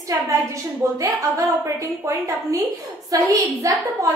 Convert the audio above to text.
Stabilization बोलते हैं। अगर ऑपरेटिंग पॉइंट अपनी सही एग्जैक्ट